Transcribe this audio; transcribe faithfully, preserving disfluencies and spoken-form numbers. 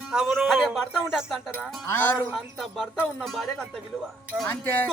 అవును. అదే భర్త ఉంటే అట్లా అంటారా? అంత భర్త ఉన్న భార్యకు అంత విలువ. అంతే.